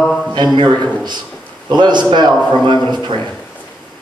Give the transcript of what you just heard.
And miracles. But let us bow for a moment of prayer.